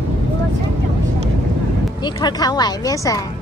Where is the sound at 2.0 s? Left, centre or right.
Centre.